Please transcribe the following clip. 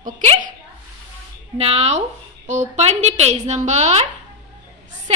Okay. Now open the page number.